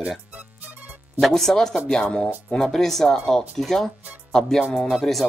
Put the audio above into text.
Da questa parte abbiamo una presa ottica, abbiamo una presa